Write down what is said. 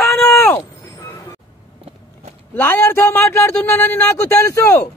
లాయర్తో మాట్లాడుతున్నానని నాకు తెలుసు.